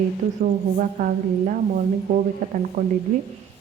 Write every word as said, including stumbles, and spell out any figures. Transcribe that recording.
ಇತ್ತು, so ಹೋಗೋಕ್ಕಾಗಲಿಲ್ಲ. Morning ಹೋಗ್ಬೇಕಂತ ಅಂದ್ಕೊಂಡಿದ್ವಿ.